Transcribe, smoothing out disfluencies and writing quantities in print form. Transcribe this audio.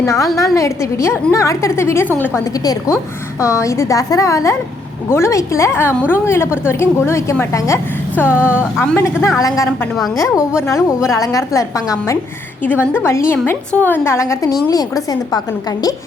4 நாள் நான் எடுத்த வீடியோ. இன்னும் அடுத்தடுத்த வீடியோஸ் உங்களுக்கு வந்துக்கிட்டே இருக்கும். இது தசராவில் கொலு வைக்கல. முருகன் கோயிலை பொறுத்த வரைக்கும் கொலு வைக்க மாட்டாங்க. ஸோ அம்மனுக்கு தான் அலங்காரம் பண்ணுவாங்க. ஒவ்வொரு நாளும் ஒவ்வொரு அலங்காரத்தில் இருப்பாங்க அம்மன். இது வந்து வள்ளியம்மன். ஸோ அந்த அலங்காரத்தை நீங்களும் என் கூட சேர்ந்து பார்க்கணுக்காண்டி.